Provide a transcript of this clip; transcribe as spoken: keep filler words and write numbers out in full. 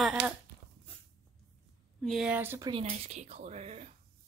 Yeah, it's a pretty nice cake holder.